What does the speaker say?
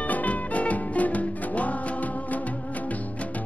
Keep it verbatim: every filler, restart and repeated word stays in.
Once.